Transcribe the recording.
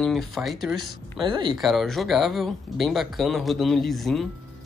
Anime Fighters. Mas aí, cara, ó, jogável, bem bacana, rodando lisinho.